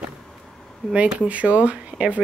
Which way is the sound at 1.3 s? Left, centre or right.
Right.